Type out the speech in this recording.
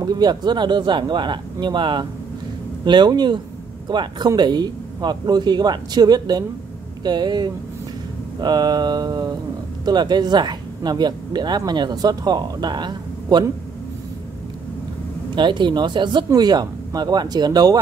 Một cái việc rất là đơn giản các bạn ạ, nhưng mà nếu như các bạn không để ý hoặc đôi khi các bạn chưa biết đến cái tức là cái giải làm việc điện áp mà nhà sản xuất họ đã quấn đấy thì nó sẽ rất nguy hiểm, mà các bạn chỉ cần đấu vào.